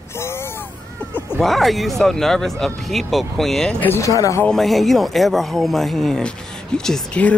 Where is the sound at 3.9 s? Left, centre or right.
Left.